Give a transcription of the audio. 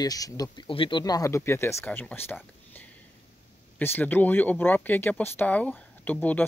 Від 1 до 5, скажімо, ось так. Після другої обробки, як я поставив, то був.